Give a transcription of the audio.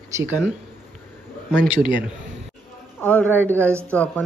Chicken Manchurian. All right guys, तो अपन।